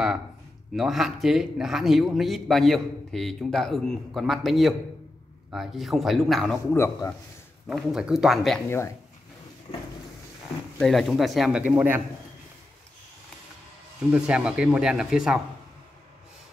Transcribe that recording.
Nó hạn chế, nó hãn hữu, nó ít bao nhiêu thì chúng ta ưng con mắt bấy nhiêu, chứ không phải lúc nào nó cũng được, nó cũng phải cứ toàn vẹn như vậy. Đây là chúng ta xem về cái model, chúng ta xem vào cái model là phía sau.